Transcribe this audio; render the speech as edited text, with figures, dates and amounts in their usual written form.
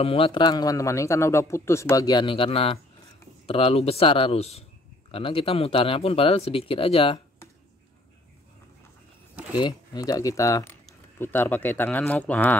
Mula terang teman-teman, ini karena udah putus bagian ini karena terlalu besar arus. Karena kita mutarnya pun padahal sedikit aja. Oke, ini coba kita putar pakai tangan mau keluar.